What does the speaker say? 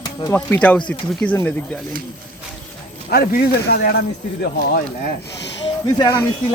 তোমাকে পিটা উচিত, তুমি কি জন্য এদিক দিয়ে আলেন? আরে ব্রিজের কাজ এড়া মিস্ত্রি দিয়ে হয় না, নিচে এড়া মিস্ত্রি।